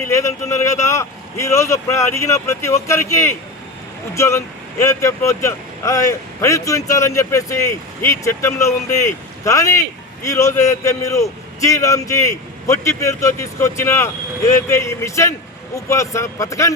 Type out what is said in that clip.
లేదంటున్నారు కదా. ఈరోజు అడిగిన ప్రతి ఒక్కరికి ఉద్యోగం ఏదైతే పని చూపించాలని చెప్పేసి ఈ చట్టంలో ఉంది. కానీ ఈ రోజు ఏదైతే మీరు జీ రామ్జీ పొట్టి పేరుతో తీసుకొచ్చిన ఏదైతే ఈ మిషన్ పథకాన్ని.